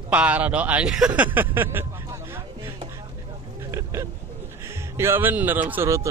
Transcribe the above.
Parah doanya. Nggak bener Om Suruto.